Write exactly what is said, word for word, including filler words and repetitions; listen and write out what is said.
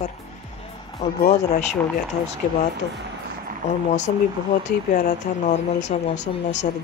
और बहुत रश हो गया था उसके बाद तो। और मौसम भी बहुत ही प्यारा था, नॉर्मल सा मौसम, ना सर्दी।